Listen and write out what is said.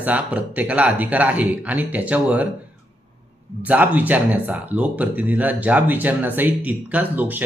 प्रत्येकाला अधिकार आहे आणि त्याच्यावर जाब विचारण्याचा, लोकप्रतिनिधीला जाब विचारण्याचाही तितकाच लोकशाही.